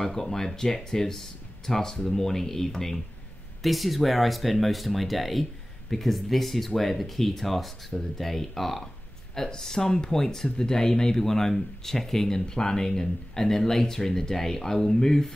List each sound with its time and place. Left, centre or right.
0.0 s speech: centre
3.6 s speech: centre